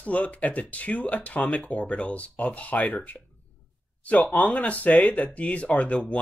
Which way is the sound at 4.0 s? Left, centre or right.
Left.